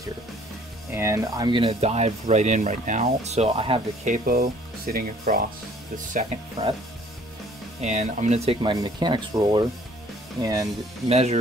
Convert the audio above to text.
Here. And I'm going to dive right in right now. So I have the capo sitting across the second fret, and I'm going to take my mechanics ruler and measure.